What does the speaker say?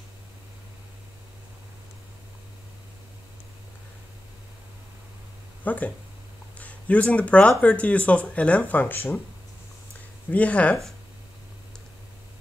Okay. Using the properties of ln function, we have